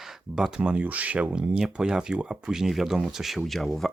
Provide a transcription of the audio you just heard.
Batman już się nie pojawił, a później wiadomo, co się działo. W